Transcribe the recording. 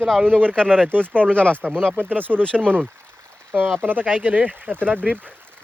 त्याला आळून वगैरे करणार आहे, तोच प्रॉब्लेम झाला असता. म्हणून आपण त्याला सोल्युशन म्हणून आपण आता काय केले, त्याला ड्रीप.